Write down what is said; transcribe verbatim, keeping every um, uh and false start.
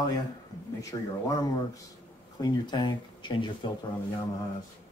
You, make sure your alarm works, clean your tank, change your filter on the Yamahas.